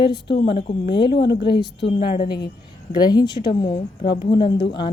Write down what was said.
నెరవేరుస్తూ మనకు మేలు అనుగ్రహిస్తున్నాడని గ్రహించటము ప్రభునందు.